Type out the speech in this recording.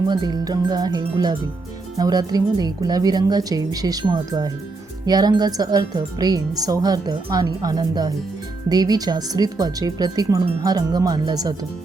मधील रंग आहे गुलाबी. नवरात्रीमध्ये गुलाबी रंगाचे विशेष महत्त्व आहे. या रंगाचा अर्थ प्रेम, सौहार्द आणि आनंद आहे. देवीच्या स्त्रीत्वाचे प्रतीक म्हणून हा रंग मानला जातो.